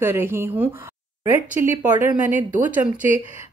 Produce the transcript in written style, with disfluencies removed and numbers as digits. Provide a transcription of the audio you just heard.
कर रही हूँ। Red chilli powder मैंने 2 चमचे।